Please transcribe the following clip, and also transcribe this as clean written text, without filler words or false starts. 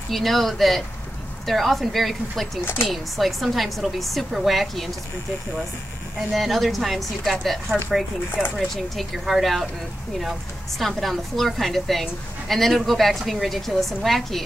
You know that there are often very conflicting themes. Like sometimes it'll be super wacky and just ridiculous. And then other times you've got that heartbreaking, gut-wrenching, take your heart out and, you know, stomp it on the floor kind of thing. And then it'll go back to being ridiculous and wacky.